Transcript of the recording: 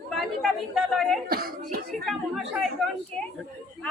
বালিকা বিদ্যালয়ের শিক্ষিকা মহাশয়গণকে।